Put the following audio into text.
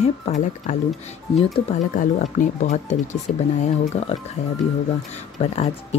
है पालक आलू। ये तो पालक आलू आपने बहुत तरीके से बनाया होगा और खाया भी होगा, पर आज।